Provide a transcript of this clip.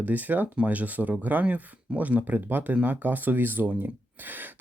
Майже 40 грамів можна придбати на касовій зоні.